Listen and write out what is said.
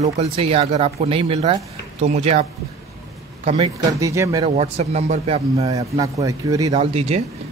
Local से, या अगर आपको नहीं मिल रहा है तो मुझे आप कमेंट कर दीजिए, मेरे व्हाट्सएप नंबर पे आप अपना क्वेरी डाल दीजिए।